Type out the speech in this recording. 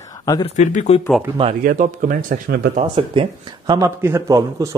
अगर फिर भी कोई प्रॉब्लम आ रही है तो आप कमेंट सेक्शन में बता सकते हैं, हम आपकी हर प्रॉब्लम को।